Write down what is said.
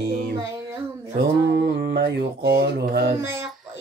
ثم يقال هذا.